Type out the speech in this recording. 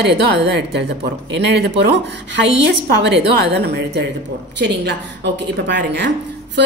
ஏதோ அதை தான் எடுத்து எழுத போகிறோம். என்ன எழுத போகிறோம்? ஹையஸ்ட் பவர் ஏதோ அதை தான் நம்ம எடுத்து எழுத போகிறோம். சரிங்களா? ஓகே, இப்போ பாருங்க.